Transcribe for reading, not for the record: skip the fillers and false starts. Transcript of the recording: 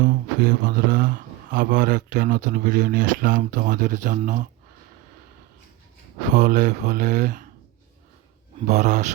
প্রিয় বন্ধুরা, আবার একটা নতুন ভিডিও নিয়ে আসলাম তোমাদের জন্য। ফলে ফলে ভরা।